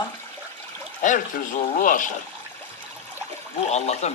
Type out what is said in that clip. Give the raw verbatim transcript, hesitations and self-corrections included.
Her tür zorluğu aşar. Bu Allah'tan.